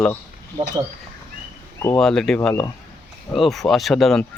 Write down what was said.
Quality ভালো, উফ অসাধারণ।